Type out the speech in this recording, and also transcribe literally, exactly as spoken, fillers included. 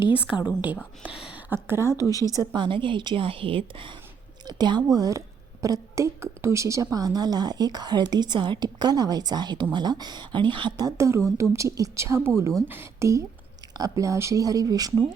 Please काढून ठेवा. अकरा तुळशीचं पानं घ्यायची आहेत. त्यावर प्रत्येक तुळशीच्या पानाला एक हळदीचा टिपका लावायचा आहे तुम्हाला आणि हातात धरून तुमची इच्छा बोलून ती आपल्या श्रीहरी विष्णू.